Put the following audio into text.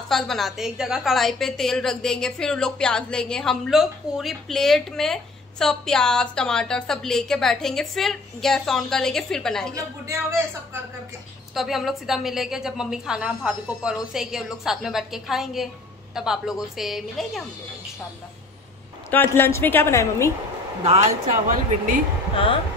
Fast बनाते हैं, एक जगह कढ़ाई पे तेल रख देंगे, फिर लोग प्याज लेंगे, हम लोग पूरी प्लेट में सब प्याज टमाटर सब लेके बैठेंगे, फिर गैस ऑन करेंगे, फिर बनाएंगे। हम लोग बुढ़े हो गए सब कर करके। तो अभी हम लोग सीधा मिलेंगे जब मम्मी खाना भाभी को परोसेगी, हम लोग साथ में बैठ के खाएंगे, तब आप लोगों से मिलेंगे हम लोग इंशाल्लाह। तो आज लंच में क्या बनाया मम्मी? दाल चावल भिंडी। हाँ।